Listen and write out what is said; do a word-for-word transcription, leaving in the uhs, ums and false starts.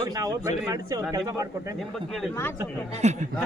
ನಾವು ಬೆಡ್ ಮಾಡಿಸಿ ಅವ್ರು ಕೆಲಸ ಮಾಡ್ಕೊಟ್ಟೆ. ನಿಮ್ಮ ಬಗ್ಗೆ ಹೇಳಿಲ್ಲ.